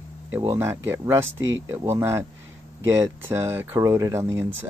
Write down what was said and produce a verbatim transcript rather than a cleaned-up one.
It will not get rusty. It will not get uh, corroded on the inside.